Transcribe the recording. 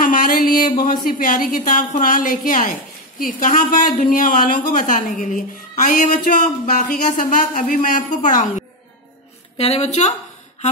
हमारे लिए बहुत सी प्यारी किताब कुरान लेके आए कि कहाँ पर, दुनिया वालों को बताने के लिए। आइए बच्चों, बाकी का सबक अभी मैं आपको पढ़ाऊंगी। प्यारे बच्चों, हम।